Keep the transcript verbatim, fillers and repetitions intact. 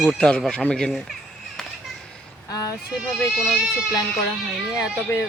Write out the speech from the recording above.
ঘুরতে আসবা স্বামীকে নিয়ে? আহ, সেভাবে কোনো কিছু প্ল্যান করা হয়নি, আহ, তবে।